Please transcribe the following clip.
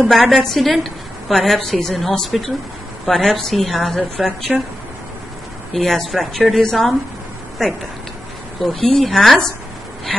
Bad accident, perhaps he is in hospital, perhaps he has a fracture, he has fractured his arm, like that. So he has